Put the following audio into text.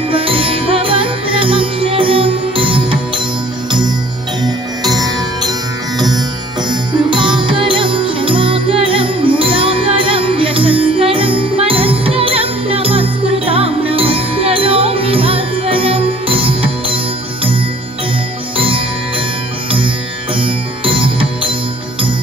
भवक्त्रमक्षरम्। कृपाकरं क्षमाकरं मुदाकरं यशस्करं मनस्करं नमस्कृतां नमस्करोमि भास्वरम्।